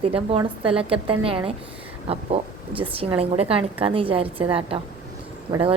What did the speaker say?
സ്ഥിരം പോണ സ്ഥലമൊക്കെ തന്നെയാണ്. അപ്പോൾ ജസ്റ്റ് നിങ്ങളെയും കൂടെ കാണിക്കാമെന്ന് വിചാരിച്ചതാട്ടോ. ഇവിടെ.